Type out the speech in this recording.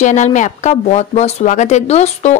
Channel में आपका बहुत बहुत स्वागत है। दोस्तों,